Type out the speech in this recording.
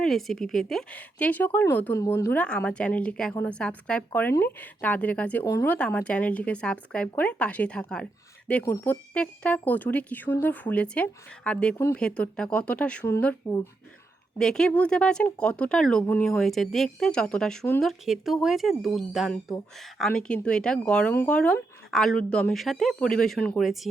Recipe পেতে যেই সকল নতুন বন্ধুরা আমার চ্যানেলটিকে এখনও সাবস্ক্রাইব করেননি, তাদের কাছে অনুরোধ আমার চ্যানেলটিকে সাবস্ক্রাইব করে পাশে থাকার। দেখুন প্রত্যেকটা কচুরি কী সুন্দর ফুলেছে, আর দেখুন ভেতরটা কতটা সুন্দর পুর। দেখেই বুঝতে পারছেন কতটা লোভনীয় হয়েছে। দেখতে যতটা সুন্দর, খেতেও হয়েছে দুর্দান্ত। আমি কিন্তু এটা গরম গরম আলুর দমের সাথে পরিবেশন করেছি।